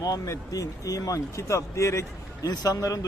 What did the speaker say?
Muhammed, din, iman, kitap diyerek insanların